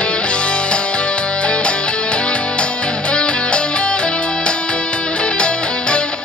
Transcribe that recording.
(no speech)